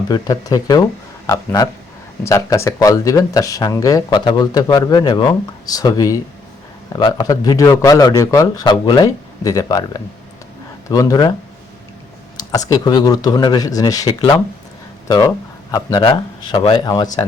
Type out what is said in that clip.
Computer থেকেও আপনার যার কাছে কল দিবেন তার সঙ্গে কথা বলতে পারবেন এবং ছবি বা অর্থাৎ video call, audio call সবগুলাই দিতে পারবেন। তো বন্ধুরা, আজকে খুবই গুরুত্বপূর্ণ একটা জিনিস শিখলাম। তো আপনারা সবাই আমার চ্যানেল।